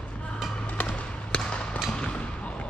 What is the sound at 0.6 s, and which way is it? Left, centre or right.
Basketball bounce, left.